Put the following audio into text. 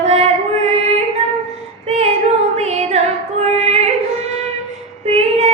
உள்ளம் பெருமிதம் கொள்ளும்.